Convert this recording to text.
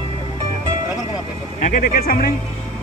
ୟାକେ ଦେଖେ ସାମନେ।